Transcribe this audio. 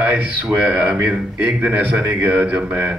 I swear, I mean, एक दिन ऐसा नहीं गया जब मैं।